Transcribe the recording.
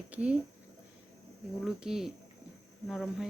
কি এগুলো কি নরম হয়ে।